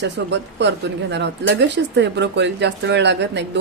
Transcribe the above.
सोबत परतून घेणार आहोत. लगेच शिजतं हे ब्रोकोली, जास्त वेळ लागत नाही.